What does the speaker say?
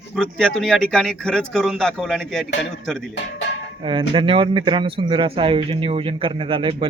कृत्यातून या ठिकाणी खरंच करून दाखवलं आणि त्या ठिकाणी उत्तर दिले. धन्यवाद मित्रांनो, सुंदर असं आयोजन नियोजन करण्यात आलंय.